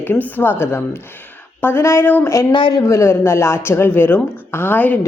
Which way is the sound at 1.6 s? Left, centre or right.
Left.